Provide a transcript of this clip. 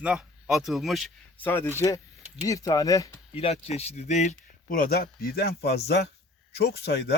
Atılmış. Sadece bir tane ilaç çeşidi değil. Burada birden fazla çok sayıda.